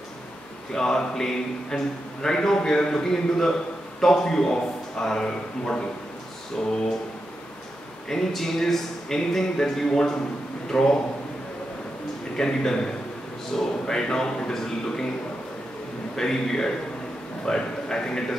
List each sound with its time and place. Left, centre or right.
0.7 s speech: centre
8.1 s speech: centre
12.4 s speech: centre
16.2 s speech: centre